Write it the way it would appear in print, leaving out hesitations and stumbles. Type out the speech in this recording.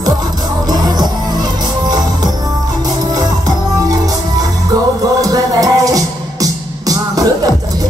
Go go baby. Look at the.